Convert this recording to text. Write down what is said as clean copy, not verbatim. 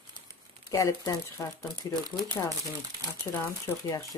Qəlibdən çıxartdım piroqu, kağızını açıram, çox yaxşı.